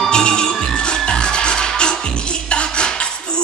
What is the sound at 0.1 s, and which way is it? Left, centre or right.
Music, left.